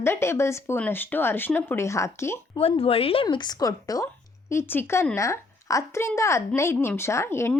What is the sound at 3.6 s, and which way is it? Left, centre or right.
Speech, left.